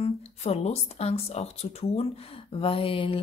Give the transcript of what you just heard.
Verlustangst auch zu tun, weil